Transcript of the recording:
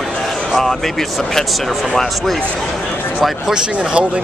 Maybe it's the pet sitter from last week. By pushing and holding